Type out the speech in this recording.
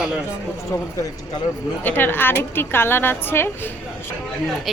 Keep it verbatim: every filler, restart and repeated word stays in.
Colour, খুব চমৎকার একটি কালার, ব্লু। এটার আরেকটি কালার আছে।